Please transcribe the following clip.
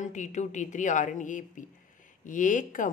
T2, T3 are in AP. A,